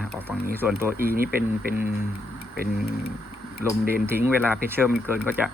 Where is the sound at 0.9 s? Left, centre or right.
Right.